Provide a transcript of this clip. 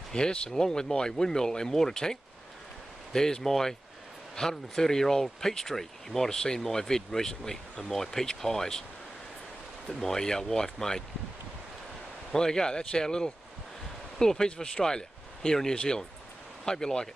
Yes, and along with my windmill and water tank, there's my 130-year-old peach tree. You might have seen my vid recently on my peach pies that my wife made. Well, there you go. That's our little piece of Australia here in New Zealand. Hope you like it.